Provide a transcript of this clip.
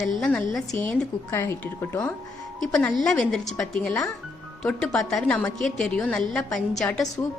எல்லாம் நல்லா சேர்ந்து குக் ஆகிட்டு இருக்கட்டும். இப்போ நல்லா வெந்துருச்சு பார்த்தீங்களா? தொட்டு பார்த்தாவே நமக்கே தெரியும், நல்லா பஞ்சாட்டம்.